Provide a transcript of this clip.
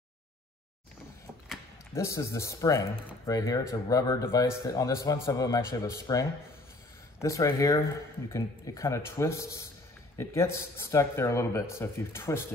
This is the spring right here. It's a rubber device that on this one, some of them actually have a spring. This right here, it kind of twists. It gets stuck there a little bit, so if you twist it,